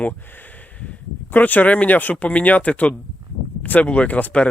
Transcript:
Коротше, ременя, щоб поміняти, то це було якраз перед.